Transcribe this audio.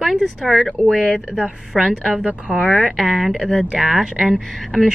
Going to start with the front of the car and the dash, and I'm going to